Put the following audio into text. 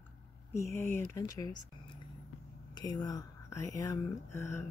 Yay, adventures. Okay, well, I am a